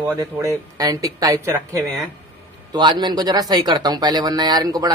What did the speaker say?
पौधे थोड़े antique type से रखे हुए हैं, तो आज मैं इनको जरा सही करता हूँ पहले, वरना यार इनको बड़ा।